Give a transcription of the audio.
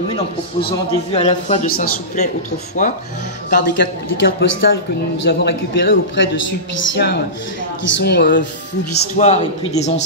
En proposant des vues à la fois de Saint-Soupplets autrefois, par des cartes postales que nous avons récupérées auprès de Sulpiciens qui sont fous d'histoire et puis des anciens.